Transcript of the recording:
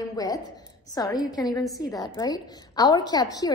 With, sorry, you can't even see that, right? Our cap here.